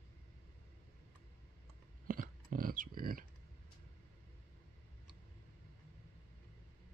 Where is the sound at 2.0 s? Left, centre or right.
Right.